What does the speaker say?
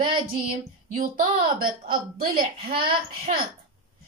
باء جيم يطابق الضلع هاء حاء.